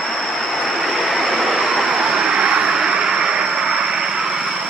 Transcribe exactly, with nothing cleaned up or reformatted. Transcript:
(no speech)